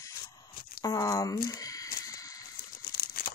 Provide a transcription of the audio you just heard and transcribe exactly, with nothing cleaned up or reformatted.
Um,